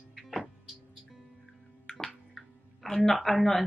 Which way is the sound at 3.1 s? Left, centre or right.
Centre.